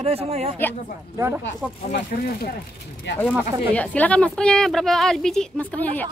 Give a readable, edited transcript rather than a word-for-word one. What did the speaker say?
Udah semua ya? Ya. Udah, cukup. Maskernya. Oh ya, masker. Ya, silakan maskernya berapa biji maskernya ya.